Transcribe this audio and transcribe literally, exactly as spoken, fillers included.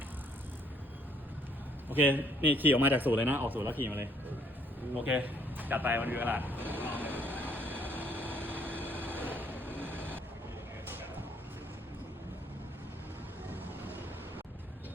โอเค นี่ขี่ออกมาจากศูนย์เลยนะ ออกศูนย์แล้วขี่มาเลย โอเค จัดไปวันวิวกระดาษ